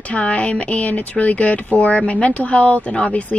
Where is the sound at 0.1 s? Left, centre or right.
Left.